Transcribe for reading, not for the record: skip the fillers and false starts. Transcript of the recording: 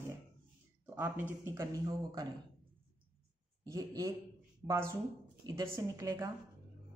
है, तो आपने जितनी करनी हो वो करें। ये एक बाजू इधर से निकलेगा।